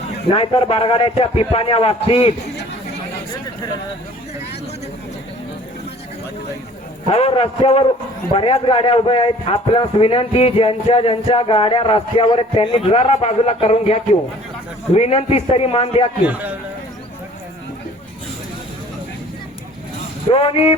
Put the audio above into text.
नाहीतर बरगाड्याच्या पिपाण्या वाजतील. अहो, रस्त्यावर बऱ्याच गाड्या उभ्या आहेत. आपल्यास विनंती, ज्यांच्या ज्यांच्या गाड्या रस्त्यावर आहेत, त्यांनी जरा बाजूला करून घ्या किंवा विनंतीच तरी मान द्या की. दोन्ही.